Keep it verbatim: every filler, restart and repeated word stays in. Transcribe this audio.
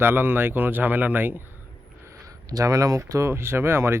দালাল নাই, কোনো ঝামেলা নাই, ঝামেলামুক্ত হিসাবে আমার এই।